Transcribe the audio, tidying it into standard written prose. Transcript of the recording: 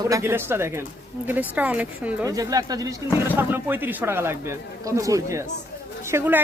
পুরো গ্লেজটা দেখেন, গ্লেজটা অনেক সুন্দর। যেগুলো একটা জিনিস কিনতে গেলে সর্বনিম্ন 3500 টাকা লাগবে, কত গর্জিয়াস। সেগুলো।